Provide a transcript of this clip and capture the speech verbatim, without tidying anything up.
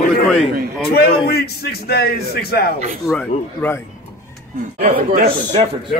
The cream. twelve weeks, six days, six hours. Right, right. Deference, deference, deference.